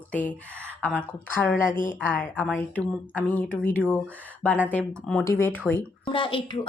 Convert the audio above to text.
আমার খুব ভালো লাগে, আর আমি একটু ভিডিও বানাতে মোটিভেট হই। তোমরা একটু।